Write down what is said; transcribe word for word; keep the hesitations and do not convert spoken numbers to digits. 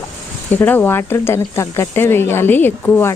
ఇక్కడ వాటర్ దానికి తగ్గట్టే వేయాలి, ఎక్కువ.